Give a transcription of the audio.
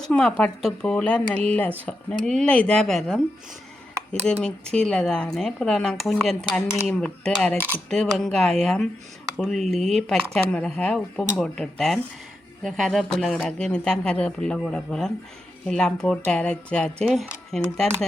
சும்மா பட்டு போல் நல்ல நல்ல இதாக வரும். இது மிக்சியில் தானே. அப்புறம் நான் கொஞ்சம் தண்ணியும் விட்டு அரைச்சிட்டு வெங்காயம், உள்ளி, பச்சை மிளகாய், உப்பும் போட்டுட்டேன். கருவேப்பிலை கிடக்கு, இனி தான் கருவேப்பிலை போட போகிறேன். எல்லாம் போட்டு அரைச்சாச்சு. இனி தான்.